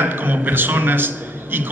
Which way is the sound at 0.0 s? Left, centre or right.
Right.